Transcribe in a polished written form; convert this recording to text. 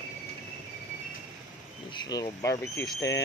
This little barbecue stand.